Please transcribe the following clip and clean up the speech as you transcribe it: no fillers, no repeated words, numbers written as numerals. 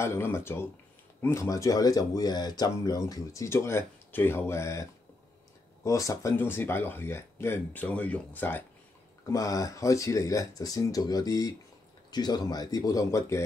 兩粒蜜棗。咁同埋最後咧就會浸兩條枝竹咧，最後嗰10分鐘先擺落去嘅，因為唔想佢溶晒。咁啊，開始嚟咧就先做咗啲豬手同埋啲煲湯骨嘅。